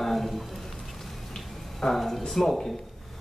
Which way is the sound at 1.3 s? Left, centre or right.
Centre.